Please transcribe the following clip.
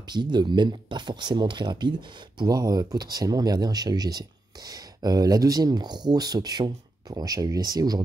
Rapide, même pas forcément très rapide, pouvoir potentiellement emmerder un char UGC. La deuxième grosse option pour un char UGC aujourd'hui,